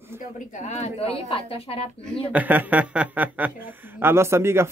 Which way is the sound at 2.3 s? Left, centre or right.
Right.